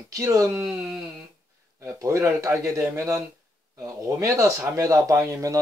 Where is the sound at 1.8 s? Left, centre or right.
Right.